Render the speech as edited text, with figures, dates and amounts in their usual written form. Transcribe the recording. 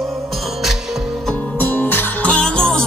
Girl, I know it's